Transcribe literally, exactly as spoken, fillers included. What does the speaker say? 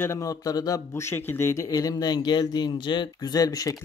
İnceleme notları da bu şekildeydi. Elimden geldiğince güzel bir şekilde.